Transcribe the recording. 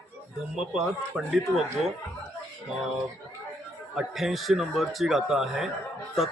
धम्मपद पंडित वग्गो 88 नंबरची गाथा आहे.